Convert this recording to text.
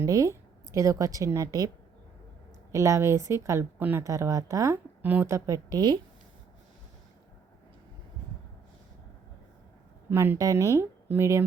ఇది ఒక చిన్న టిప్. ఇలా వేసి కలుపుకున్న తర్వాత మూత పెట్టి మంటని మీడియం.